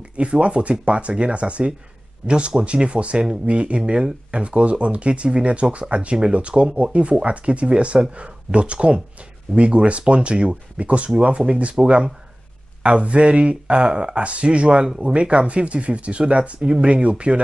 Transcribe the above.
If yu want fɔ tek pat, egen, as a se, jɔs kɔntinyu fɔ sɛn wi email, and of course on ktvnetworks@gmail.com or info@ktvsl.com. Wi go rispɔnd to yu bikɔs wi want fɔ mek dis program a very, as usual, wi mek am 50-50 so dat yu bring yu opinion.